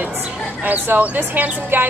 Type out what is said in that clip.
So this handsome guy